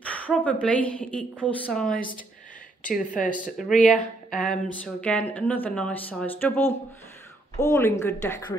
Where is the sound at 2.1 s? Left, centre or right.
Left.